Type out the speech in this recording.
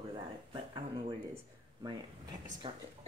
About it, but I don't know what it is. My skirt.